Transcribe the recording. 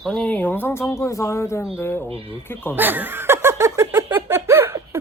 아니, 영상 참고해서 해야 되는데 왜 이렇게 까매?